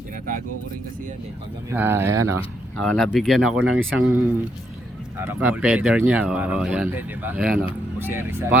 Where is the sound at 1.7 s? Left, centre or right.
Centre.